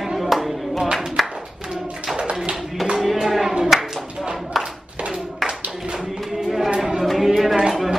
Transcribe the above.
One, 2, 3, 1, 2, 3.